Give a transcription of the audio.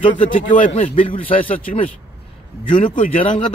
Только Текебаев эмес, белгилүү саясатчы эмес, жөнөкөй жаранга.